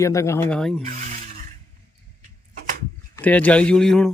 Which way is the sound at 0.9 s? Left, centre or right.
Right.